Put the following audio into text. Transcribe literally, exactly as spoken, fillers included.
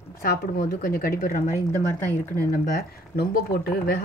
சாப்பிடும்போது கொஞ்சம் கடிப்படுற மாதிரி இந்த மாதிரி தான் இருக்கணும். நம்ம ரொம்ப போட்டு வேக.